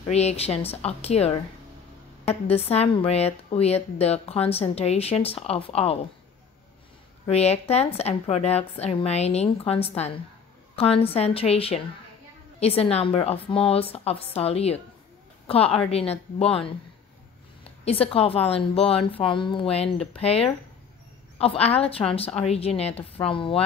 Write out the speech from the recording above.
Reactions occur at the same rate with the concentrations of all reactants and products remaining constant. Concentration is a number of moles of solute. Coordinate bond is a covalent bond formed when the pair of electrons originate from